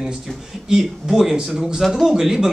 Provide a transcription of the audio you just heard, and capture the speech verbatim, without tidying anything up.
И боремся друг за друга, либо